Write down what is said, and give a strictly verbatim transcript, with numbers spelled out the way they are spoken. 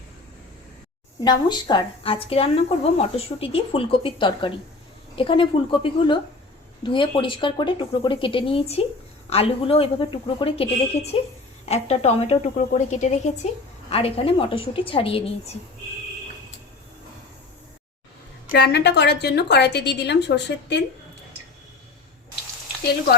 নমস্কার, আজকে রান্না করব মটরশুঁটি দিয়ে ফুলকপির তরকারি। এখানে ফুলকপিগুলো ধুয়ে পরিষ্কার করে টুকরো করে কেটে নিয়েছি। আলুগুলো এভাবে টুকরো করে কেটে রেখেছি, একটা টমেটো টুকরো করে কেটে রেখেছি, আর এখানে মটরশুঁটি ছাড়িয়ে নিয়েছি। রান্নাটা করার জন্য কড়াইতে দিয়ে দিলাম সর্ষের তেল। তেল।